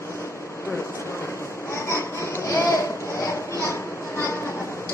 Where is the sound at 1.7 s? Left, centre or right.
Left.